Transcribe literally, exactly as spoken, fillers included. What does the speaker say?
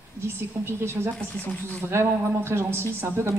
Il dit que c'est compliqué de choisir parce qu'ils sont tous vraiment vraiment très gentils. C'est un peu comme